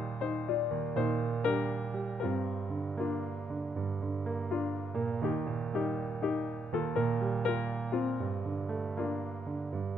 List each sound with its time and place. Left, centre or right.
0.2 s music: left
4.5 s music: centre